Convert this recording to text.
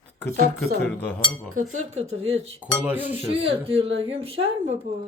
Kıtır kıtır daha bak. Kıtır kıtır hiç. Kola şişesi. Yumuşuyor diyorlar. Yumuşar mı bu?